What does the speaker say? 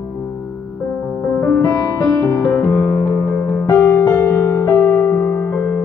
(no speech)